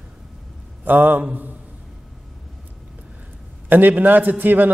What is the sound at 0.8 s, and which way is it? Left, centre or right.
Speech, right.